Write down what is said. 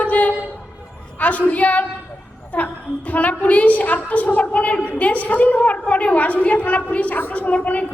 যে আশুলিয়ার থানা পুলিশ আত্মসমর্পণের, দেশ স্বাধীন হওয়ার পরেও আশুলিয়া থানা পুলিশ আত্মসমর্পণের।